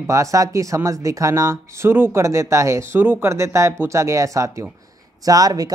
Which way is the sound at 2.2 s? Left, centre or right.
Right.